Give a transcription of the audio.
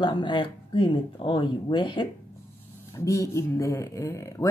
معاك قيمة I 1. بال.